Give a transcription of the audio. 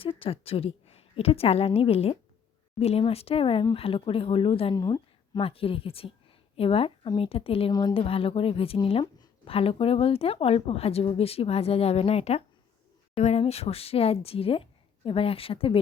চচ্চড়ি। এটা চালানি বেলে। বেলে মাছটা এবার আমি ভালো করে হলুদ আর নুন মাখিয়ে রেখেছি। এবার আমি এটা তেলের মধ্যে ভালো করে ভেজে নিলাম। ভালো করে বলতে অল্প ভাজবো, বেশি ভাজা যাবে না এটা। এবার আমি সর্ষে আর জিরে এবার একসাথে।